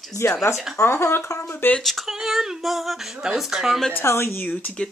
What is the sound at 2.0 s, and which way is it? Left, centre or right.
Speech, centre.